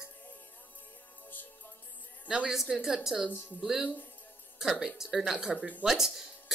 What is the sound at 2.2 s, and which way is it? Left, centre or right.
A woman's voice, centre.